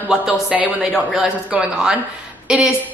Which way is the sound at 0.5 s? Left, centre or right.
Centre.